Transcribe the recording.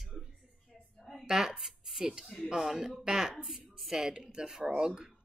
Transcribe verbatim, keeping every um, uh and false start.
Bats sit on bats, said the frog.